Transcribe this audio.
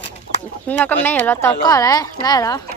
Nó có mấy là tao có đấy, đấy đó.